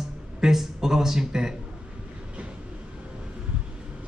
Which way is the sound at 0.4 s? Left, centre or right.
Centre.